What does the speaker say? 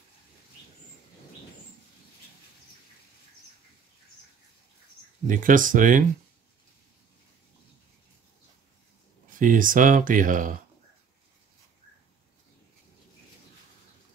لكسر في ساقها.